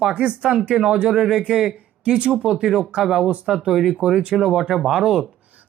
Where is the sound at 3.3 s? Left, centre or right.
Right.